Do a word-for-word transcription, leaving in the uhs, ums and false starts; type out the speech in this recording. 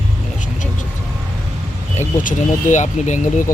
মানে সংসার চলছে। এক বছরের মধ্যে আপনি ব্যাঙ্গালোরে।